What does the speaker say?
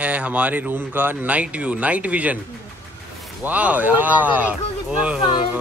है हमारे रूम का night view, night vision. वाह यार, ओए।